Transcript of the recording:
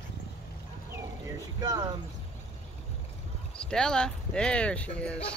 Here she comes. Stella, there she is.